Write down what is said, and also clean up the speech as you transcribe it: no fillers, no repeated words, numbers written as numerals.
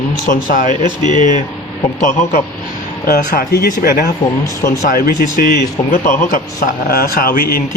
ส่วนสาย SDA ผมต่อเข้ากับ ขาที่ 21 นะครับผม ส่วนสาย VCC ผมก็ต่อเข้ากับสายขา Vin ที่